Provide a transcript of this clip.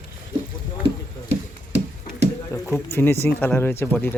তো খুব finishing colour হয়েছে বডিটা।